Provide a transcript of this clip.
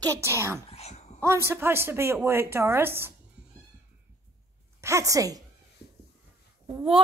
Get down. I'm supposed to be at work, Doris. Patsy. What?